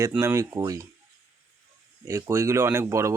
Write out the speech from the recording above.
ভিয়েতনামি কই। এই কইগুলো অনেক বড়।